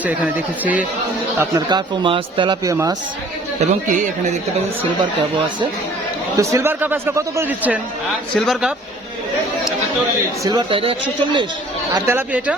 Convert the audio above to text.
এখানে দেখেছি আপনার কার্পো মাছ, তেলাপিয়া মাছ, এবং কি এখানে দেখতে পাচ্ছেন সিলভার কাপও আছে। তো সিলভার কাপ আজকে কত করে দিচ্ছেন? সিলভার কাপ, সিলভারটা এটা 140, আর তেলাপিয়া এটা?